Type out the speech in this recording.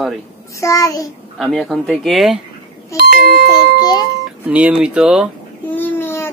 Sorry. আমি এখন থেকে নিয়মিত।